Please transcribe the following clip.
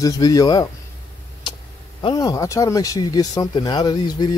This video out. I don't know. I try to make sure you get something out of these videos.